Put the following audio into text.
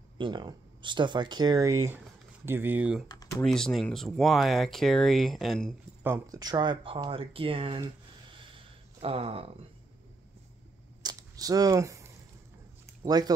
You know, stuff I carry, give you reasonings why I carry, and bump the tripod again. So, like the